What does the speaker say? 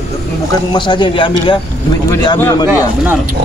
Bukan emas saja yang diambil ya, duit juga diambil sama dia. Benar.